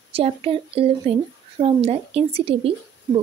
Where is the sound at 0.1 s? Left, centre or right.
Right.